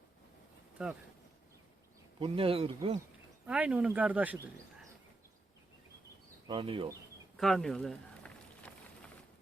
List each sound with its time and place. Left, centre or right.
2.1 s speech: right
3.4 s speech: centre
6.5 s speech: right
7.3 s a sound: centre